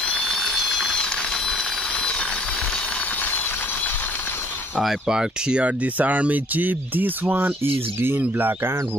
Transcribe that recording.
I parked here this army jeep. This one is green, black and